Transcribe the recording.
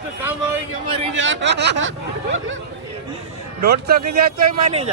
કામ આવી ગયો મારી જા. 150 કીધા તોય માની જા.